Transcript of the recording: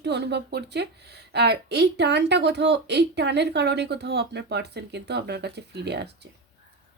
অনুভব করছে। আর এই টানটা কোথাও, এই টানের কারণে কোথাও আপনার পার্সন কিন্তু আপনার কাছে ফিরে আসছে।